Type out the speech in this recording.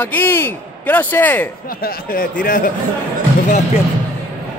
Aquí, Crochet. Tira.